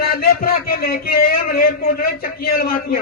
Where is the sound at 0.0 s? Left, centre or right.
Left.